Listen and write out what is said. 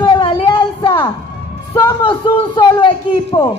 Nueva Alianza, somos un solo equipo.